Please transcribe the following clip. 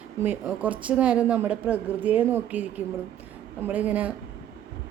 കുറച്ച് നേരം നമ്മുടെ പ്രകൃതിയെ നോക്കിയിരിക്കുമ്പോഴും നമ്മളിങ്ങനെ.